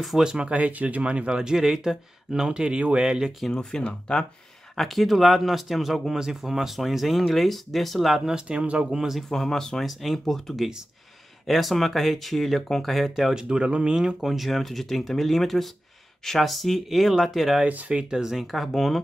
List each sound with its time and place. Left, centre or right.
0.2 s speech: centre
0.6 s speech: right; by 3.3 s centre
3.8 s speech: left
4.7 s speech: centre
8.3 s speech: right
8.9 s speech: centre
9.3 s speech: centre
13.3 s speech: right
14.3 s speech: centre
17.6 s speech: right
18.1 s speech: centre
18.4 s speech: centre